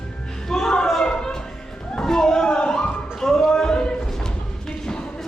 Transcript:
Dora! Dora! Ay!